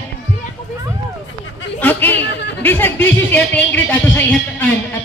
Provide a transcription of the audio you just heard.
Okay, bisag busy si Ate Ingrid ato sa ihatan.